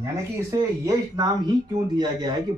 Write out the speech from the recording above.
यानी कि इसे ये नाम ही क्यों दिया गया है कि।